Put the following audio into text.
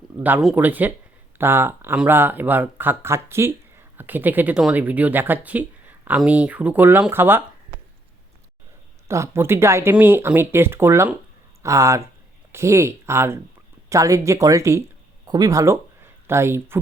দারুণ করেছে। তা আমরা এবার খাচ্ছি, খেতে খেতে তোমাদের ভিডিও দেখাচ্ছি। আমি শুরু করলাম খাওয়া। তা প্রতিটা আইটেমই আমি টেস্ট করলাম আর খেয়ে, আর চালের যে কোয়ালিটি খুবই ভালো, তাই।